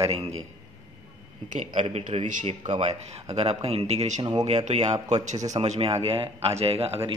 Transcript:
करेंगे। Okay, arbitrary shape का wire. अगर आपका इंटीग्रेशन हो गया तो यह आपको अच्छे से समझ में आ गया है, आ जाएगा। अगर।